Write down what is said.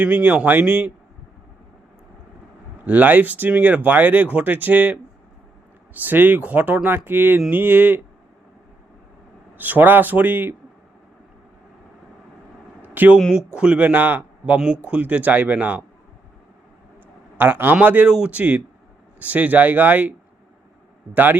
স্ট্রিমিংয়ে হয়নি, লাইভ স্ট্রিমিংয়ের বাইরে ঘটেছে। সেই ঘটনাকে নিয়ে সরাসরি কেউ মুখ খুলবে না বা মুখ খুলতে চাইবে না। আর আমাদেরও উচিত সে জায়গায় দাঁড়িয়ে।